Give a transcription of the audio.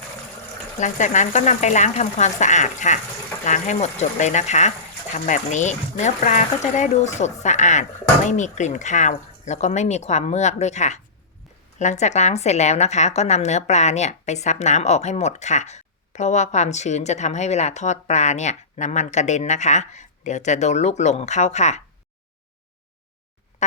หลังจากนั้นก็นำไปล้างทำความสะอาดค่ะ ล้างให้หมดจดเลยนะคะทำแบบนี้เนื้อปลาก็จะได้ดูสดสะอาด ไม่มีกลิ่นคาว แล้วก็ไม่มีความเมือกด้วยค่ะ หลังจากล้างเสร็จแล้วนะคะ ก็นำเนื้อปลาเนี่ยไปซับน้ำออกให้หมดค่ะ เพราะว่าความชื้นจะทำให้เวลาทอดปลาเนี่ยน้ำมันกระเด็นนะคะ เดี๋ยวจะโดนลูกหลงเข้าค่ะ